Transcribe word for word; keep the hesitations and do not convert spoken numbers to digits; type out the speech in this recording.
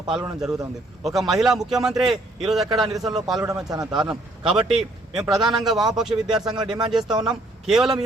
పాల్గొనడం జరుగుతుంది. ఒక మహిళా ముఖ్యమంత్రి ఈరోజు అక్కడ నిరసనలో పాల్గొనడం చాలా దారుణం. కాబట్టి మేము ప్రధానంగా వామపక్ష విద్యార్థి సంఘాలు డిమాండ్ చేస్తూ ఉన్నాం. కేవలం.